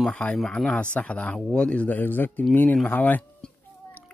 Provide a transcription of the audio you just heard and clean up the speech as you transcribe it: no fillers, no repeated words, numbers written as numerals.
Maxay macnaha saxda ah? What is the exact meaning? Maxaa waaye?